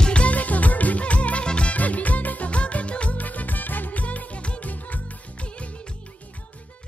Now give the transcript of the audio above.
अलविदा न कहूंगी मैं, अलविदा न कहोगे तुम, अलविदा न कहेंगे हम, फिर मिलेंगे हम।